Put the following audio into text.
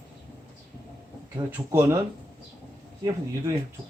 그래서 조건은 CFD 유동의.